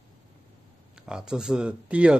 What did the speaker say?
这是第二。